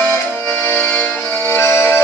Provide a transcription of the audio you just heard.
(no speech)